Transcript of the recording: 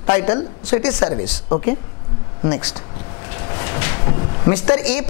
Title, so it is service. Okay, next. Mr. A.